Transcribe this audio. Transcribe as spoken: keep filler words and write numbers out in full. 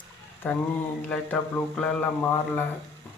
தண்ணி லைட்டாக ப்ளூ கலரில் மாறல.